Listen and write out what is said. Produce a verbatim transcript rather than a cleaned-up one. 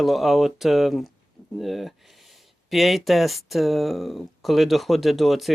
А от е, е, P A-тест, е, коли доходить до цих